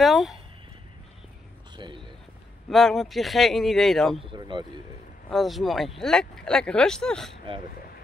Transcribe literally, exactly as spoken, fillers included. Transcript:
Wel? Geen idee. Waarom heb je geen idee dan? Dat heb ik nooit idee. Oh, dat is mooi. Lek, lekker rustig. Ja, dat wel.